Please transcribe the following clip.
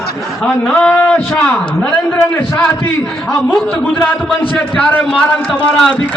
આ ન શાહ, નરેન્દ્ર અને શાહથી આ મુક્ત ગુજરાત બનશે ત્યારે મારા ને તમારા અધિકાર.